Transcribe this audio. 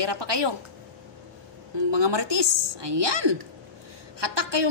Pera pa kayo. Mga marites. Ayan. Hatak kayo.